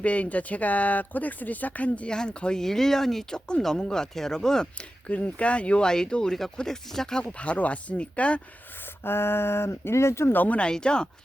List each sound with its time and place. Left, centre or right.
0.0 s speech: left
2.0 s speech: centre
5.0 s speech: left
7.3 s speech: left
9.0 s speech: left
10.3 s speech: left
10.6 s speech: centre